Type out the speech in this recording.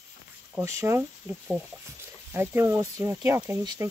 Colchão do porco. Aí tem um ossinho aqui, ó, que a gente tem.